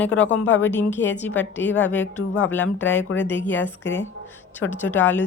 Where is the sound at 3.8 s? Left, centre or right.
Left.